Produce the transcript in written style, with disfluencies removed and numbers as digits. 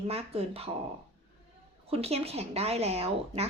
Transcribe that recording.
มากเกินพอ คุณเข้มแข็งได้แล้วนะ